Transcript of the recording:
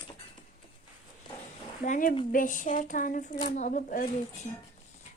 Bence beşer tane falan alıp öyle yapayım.